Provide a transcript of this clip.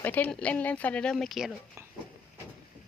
ไปเล่นเล่นเล่นสไลเดอร์เมื่อกี้ลูก